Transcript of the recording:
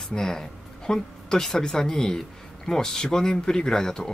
すね、ほんと久々に、もう4、5年ぶりぐらいだと。